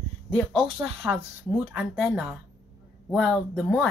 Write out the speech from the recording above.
They also have smooth antenna, while the